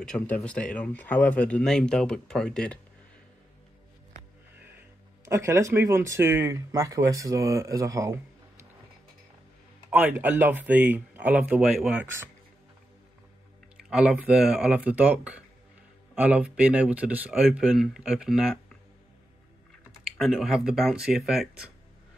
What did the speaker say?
Which I'm devastated on. However, the name Delbook Pro did. Okay, let's move on to macOS as a whole. I love the way it works. I love the dock. I love being able to just open that, and it'll have the bouncy effect.